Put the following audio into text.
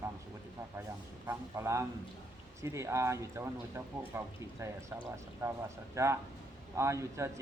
Sukhī dīghāyukaṃ sukhaṃ balaṃ. Siri āyu ca vaṇṇo ca bhogaṃ vuḍḍhī ca yasavā satavassā ca āyū ca